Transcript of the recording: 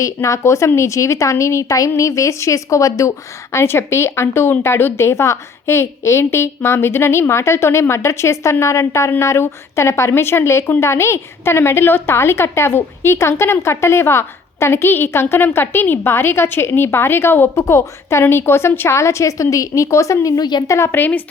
నా కోసం నీ జీవితాన్ని, నీ టైంని వేస్ట్ చేసుకోవద్దు అని చెప్పి అంటూ ఉంటాడు దేవా. ఏ ఏంటి మా మిథునని మాటలతోనే మర్డర్ చేస్తున్నారంటారన్నారు, తన పర్మిషన్ లేకుండానే తన మెడలో తాళి కట్టావు, ఈ కంకణం కట్టలేవా? తనకి ఈ కంకణం కట్టి నీ భార్యగా ఒప్పుకో. తను నీ కోసం చాలా చేస్తుంది, నీ కోసం నిన్ను ఎంతలా ప్రేమిస్తుంది.